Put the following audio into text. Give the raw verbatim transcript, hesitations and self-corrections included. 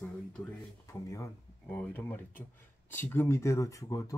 이 노래 보면 뭐 이런 말 있죠. 지금 이대로 죽어도.